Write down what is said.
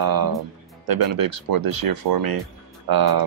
They've been a big support this year for me.